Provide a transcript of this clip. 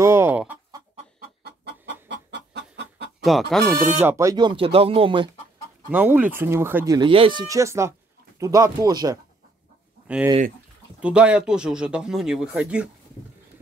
Все. Так, а ну, друзья, пойдемте. Давно мы на улицу не выходили. Я, если честно, туда тоже. Туда я тоже уже давно не выходил.